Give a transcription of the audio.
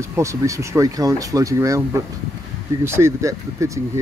There's possibly some stray currants floating around, but you can see the depth of the pitting here.